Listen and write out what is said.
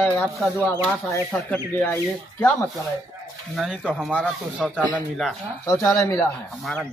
आपका जो आवास आया था कट गया, ये क्या मतलब है? नहीं तो हमारा तो शौचालय मिला है। शौचालय मिला है। हमारा।